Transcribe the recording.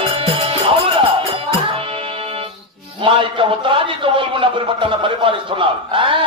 అవునా? మా యొక్క ఉత్తరాది ఓల్గుండపురి పట్టణ పరిపాలిస్తున్నారు.